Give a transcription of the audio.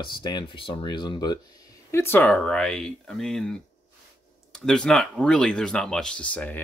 Stand for some reason, but it's all right. I mean, there's not much to say.